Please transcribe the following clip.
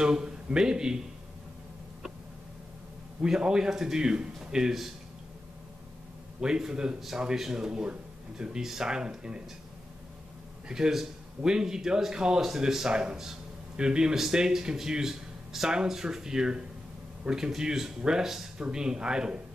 So maybe all we have to do is wait for the salvation of the Lord and to be silent in it. Because when he does call us to this silence, it would be a mistake to confuse silence for fear or to confuse rest for being idle.